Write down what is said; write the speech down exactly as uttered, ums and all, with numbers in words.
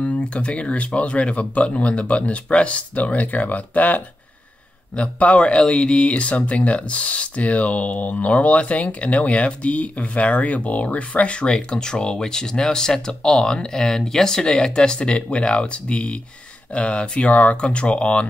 Configure the response rate of a button when the button is pressed. Don't really care about that. The power L E D is something that's still normal, I think. And then we have the variable refresh rate control, which is now set to on. And yesterday I tested it without the, uh, V R R control on.